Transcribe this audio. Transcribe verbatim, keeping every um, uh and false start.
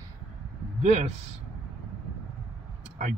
This, I